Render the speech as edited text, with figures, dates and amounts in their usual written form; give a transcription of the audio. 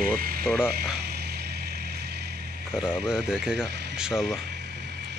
बहुत थोड़ा ख़राब है, देखेगा इंशाअल्लाह।